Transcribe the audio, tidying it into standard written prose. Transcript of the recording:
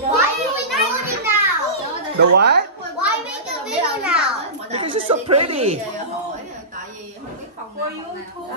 Why are you recording now? The what? Why make a video now? Because you're so pretty. For YouTube.